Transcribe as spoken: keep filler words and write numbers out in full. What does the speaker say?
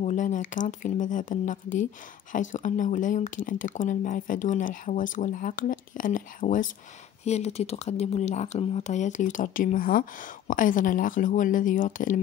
لنا كانت في المذهب النقدي، حيث أنه لا يمكن أن تكون المعرفة دون الحواس والعقل، لأن الحواس هي التي تقدم للعقل معطيات ليترجمها، وأيضا العقل هو الذي يعطي.